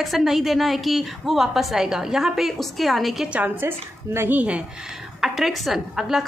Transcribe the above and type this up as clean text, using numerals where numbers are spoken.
नहीं देना है कि वो वापस आएगा, यहाँ पे उसके आने के चांसेस नहीं हैं। अट्रैक्शन, अगला।